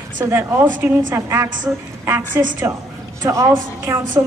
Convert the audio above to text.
So that all students have access to all council.